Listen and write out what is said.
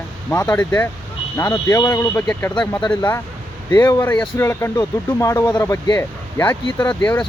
ಮಾತಾಡಿದ್ದೆ. ನಾನು ದೇವರಗಳ ಬಗ್ಗೆ ಕೆಟ್ಟದಾಗಿ ಮಾತಾಡಿಲ್ಲ. ದೇವರ ಹೆಸರು ಹೇಳ್ಕೊಂಡು ದುಡ್ಡು ಮಾಡುವುದರ ಬಗ್ಗೆ ಯಾಕೆ ಈ ಥರ ದೇವರ.